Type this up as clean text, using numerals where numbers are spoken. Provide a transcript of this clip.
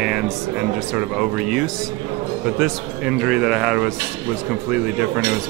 Hands and just sort of overuse. But this injury that I had was completely different. It was